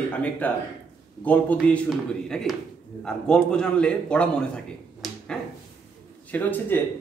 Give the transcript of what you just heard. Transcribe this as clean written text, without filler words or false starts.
আমি একটা গল্প দিয়ে শুরু করি নাকি? আর গল্প জানলে পড়া মনে থাকে। হ্যাঁ, সেটা হচ্ছে যে